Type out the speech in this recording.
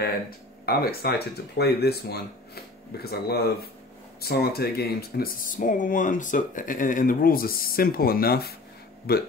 And I'm excited to play this one because I love solitaire games, and it's a smaller one, so and the rules are simple enough, but